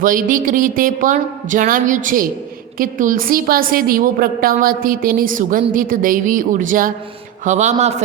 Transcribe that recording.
વૈદિક રીતે પણ જણાવ્યું છે કે તુલસી પાસે દીવો પ્રગટાવવાથી તેની સુગંધિત દૈવી ઉર્જા હવામાં.